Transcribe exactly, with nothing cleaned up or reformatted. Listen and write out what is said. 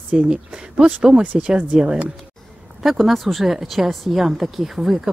Растений. Вот что мы сейчас делаем. Так, у нас уже часть ям таких выкопана.